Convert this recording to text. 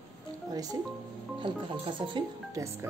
और इसे हल्का हल्का सा फिर प्रेस कर।